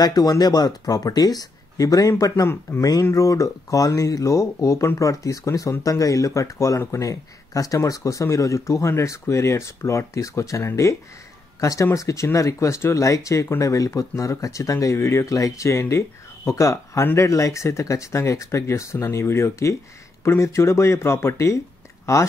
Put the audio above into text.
Back to Vande Bharat Properties. Ibrahimpatnam main road కాలనీలో open plot తీసుకుని సొంతంగా ఇల్లు కట్టుకోవాలనుకునే కస్టమర్స్ కోసం ఈరోజు 200 square yards plot తీసుకొచ్చానండి. కస్టమర్స్కి చిన్న రిక్వెస్ట్, లైక్ చేయకుండా వెళ్ళిపోతున్నారు. ఖచ్చితంగా ఈ వీడియోకి లైక్ చేయండి. ఒక 100 లైక్స్ అయితే ఖచ్చితంగా ఎక్స్పెక్ట్ చేస్తున్నాను ఈ వీడియోకి. ఇప్పుడు మీరు చూడబోయే ప్రాపర్టీ.